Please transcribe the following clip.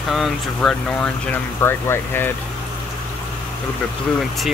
Tons of red and orange in them, bright white head. A little bit of blue and teal.